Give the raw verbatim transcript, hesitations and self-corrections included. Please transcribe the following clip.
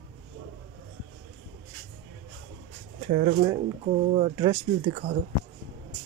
ठहरो, मैं इनको एड्रेस भी दिखा दूँ।